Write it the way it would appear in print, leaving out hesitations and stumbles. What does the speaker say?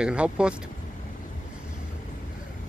Hauptpost.